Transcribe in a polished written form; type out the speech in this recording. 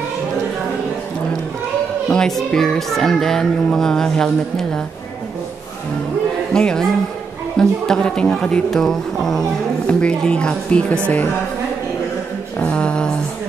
Mga spears and then yung mga helmet nila. Ngayon, nung nakarating ako dito, I'm really happy kasi.